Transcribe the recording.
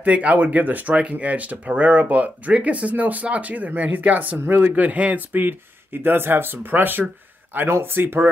I think I would give the striking edge to Pereira, but Dricus is no slouch either, man. He's got some really good hand speed. He does have some pressure. I don't see Pereira